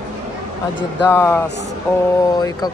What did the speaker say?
Адидас. Ой,